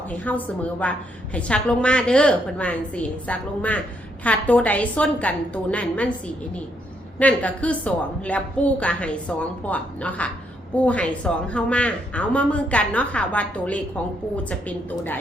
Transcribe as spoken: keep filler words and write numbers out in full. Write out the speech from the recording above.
ให้เฮาเสมอว่าให้ชักลงมาเด้อเพิ่นว่าจังซี่ให้ชักลงมาถ้าตัวใดส้นกันตัวนั้นมันสิไอ้นี่ นั่นก็คือสองแล้วปูก็ให้สองพร้อมเนาะค่ะ ปูให้สองเฮามาเอามามือกันเนาะค่ะว่าตัวเลขของปูจะเป็นตัวใด